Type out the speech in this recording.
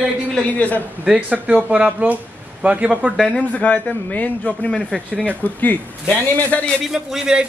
Variety भी लगी हुई है सर, देख सकते हो पर आप लोग। बाकी अब आपको डेनिम्स दिखाए थे, मेन जो अपनी मैन्युफैक्चरिंग है खुद की डेनिम है सर, ये भी मैं पूरी वैरायटी।